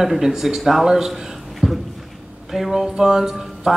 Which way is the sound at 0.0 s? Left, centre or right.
Centre.